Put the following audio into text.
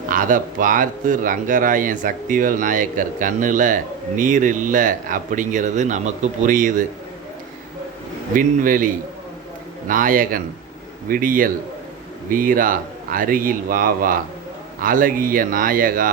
அதை பார்த்து ரங்கராயன் சக்திவேல் நாயக்கர் கண்ணில் நீர் இல்லை அப்படிங்கிறது நமக்கு புரியுது. விண்வெளி நாயகன் விடியல் வீரா அருகில் வா வா, அழகிய நாயகா.